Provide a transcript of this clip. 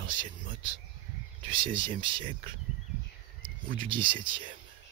Ancienne motte du XVIe siècle ou du XVIIe.